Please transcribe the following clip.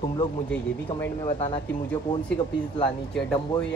तुम लोग मुझे ये भी कमेंट में बताना कि मुझे कौन सी गप्पीज लानी चाहिए, डम्बो।